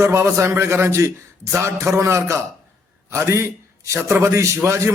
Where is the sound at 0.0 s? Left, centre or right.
Right.